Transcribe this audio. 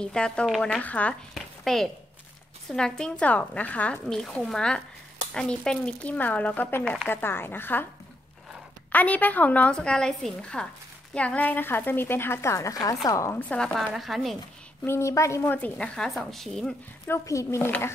ตาโตนะคะ เป็ด สุนัขจิ้งจอกนะคะหมีคูมะ อันนี้เป็นมิกกี้เมาส์แล้วก็เป็นแบบกระต่ายนะคะ อันนี้เป็นของน้องสกาไลสินค่ะ อย่างแรกนะคะจะมีเป็นฮะเก๋านะคะ2ซาลาเปานะคะ1มินิบันอิโมจินะคะ2ชิ้น ลูกพีชมินินะคะ